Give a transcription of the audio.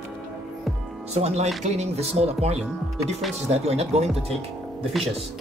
So unlike cleaning the small aquarium, the difference is that you are not going to take the fishes.